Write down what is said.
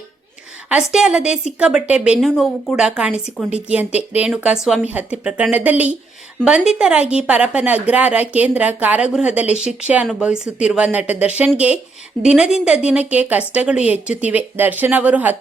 ಅಷ್ಟೇ ಅಲ್ಲದೆ ಸಿಕ್ಕಾಬಟ್ಟೆ ಬೆನ್ನು ನೋವು ಕೂಡ ಕಾಣಿಸಿಕೊಂಡಿದೆಯಂತೆ. ರೇಣುಕಾಸ್ವಾಮಿ ಹತ್ಯೆ ಪ್ರಕರಣದಲ್ಲಿ ಬಂಧಿತರಾಗಿ ಪರಪ್ಪನ ಅಗ್ರಹಾರ ಕೇಂದ್ರ ಕಾರಾಗೃಹದಲ್ಲಿ ಶಿಕ್ಷೆ ಅನುಭವಿಸುತ್ತಿರುವ ನಟ ದರ್ಶನ್ಗೆ ದಿನದಿಂದ ದಿನಕ್ಕೆ ಕಷ್ಟಗಳು ಹೆಚ್ಚುತ್ತಿವೆ. ದರ್ಶನ್ ಅವರು